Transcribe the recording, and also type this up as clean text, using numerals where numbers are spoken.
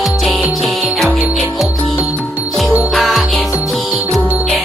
J K L M N O P Q R S T U.